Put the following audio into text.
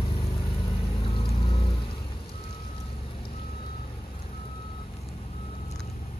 (no speech)